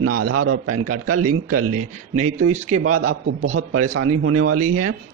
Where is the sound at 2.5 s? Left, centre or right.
Right.